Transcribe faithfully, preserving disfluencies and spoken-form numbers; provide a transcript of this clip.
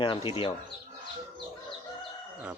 งามทีเดียว อ่า